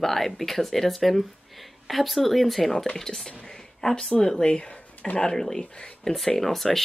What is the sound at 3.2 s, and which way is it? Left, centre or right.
Speech, centre.